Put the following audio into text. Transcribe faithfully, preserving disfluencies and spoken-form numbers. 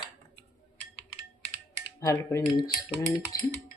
ভালো করে মিক্স করে নিচ্ছি।